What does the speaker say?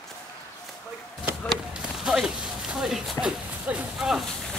เฮ้ยเฮ้ยเฮ้ยเฮ้ยเฮ้ย